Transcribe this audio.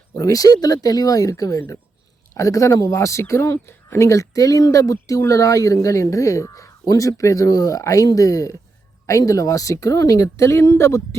ஒரு விஷயத்தில் தெளிவாக இருக்க வேண்டும். அதுக்கு தான் நம்ம வாசிக்கிறோம், நீங்கள் தெளிந்த புத்தி உள்ளதாக இருங்கள் என்று 1 பேதுரு 5:5 வாசிக்கிறோம். நீங்கள் தெளிந்த புத்தி.